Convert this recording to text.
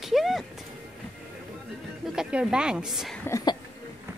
Cute! Look at your bangs.